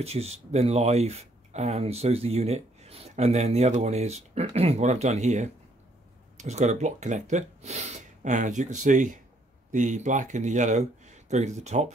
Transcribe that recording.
Which is then live, and so's the unit. And then the other one is what I've done here. It's got a block connector, and as you can see, the black and the yellow go to the top.